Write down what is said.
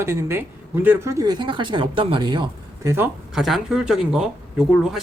되는데 문제를 풀기 위해 생각할 시간이 없단 말이에요. 그래서 가장 효율적인 거 요걸로.